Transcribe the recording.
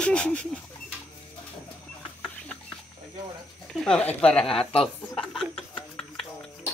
Barang atos.